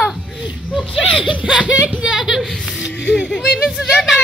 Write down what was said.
ვინმე.